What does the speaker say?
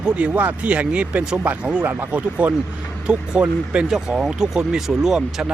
พูดอีกว่าที่แห่งนี้เป็นสมบัติของลูกหลานปากโพทุกคน ทุกคนเป็นเจ้าของทุกคนมีส่วนร่วมฉะนั้น